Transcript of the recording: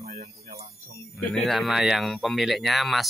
Yang punya langsung. Ini sama yang pemiliknya Mas.